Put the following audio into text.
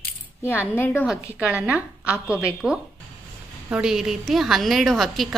ಈ 12 ಅಕ್ಕಿ ಕಾಳನ್ನು ಹಾಕ್ಕೋಬೇಕು. ನೋಡಿ, ಈ ರೀತಿ 12 ಅಕ್ಕಿ.